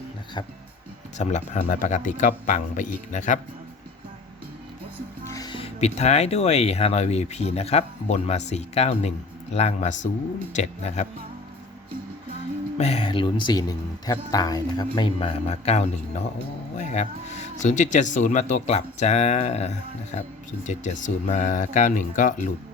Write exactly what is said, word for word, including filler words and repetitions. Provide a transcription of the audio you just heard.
นะครับ สำหรับฮานอยปกติก็ปังไปอีกนะครับ ปิดท้ายด้วยฮานอย วี ไอ พี นะครับ บนมา สี่เก้าหนึ่ง ล่างมา ศูนย์เจ็ด นะครับ แม่ลุ้น สี่หนึ่ง แทบตายนะครับ ไม่มามา เก้าหนึ่ง เนาะโอ้ยครับ ศูนย์จุดเจ็ดศูนย์ มาตัวกลับจ้า นะครับ ศูนย์จุดเจ็ดศูนย์ มา เก้าหนึ่ง ก็หลุด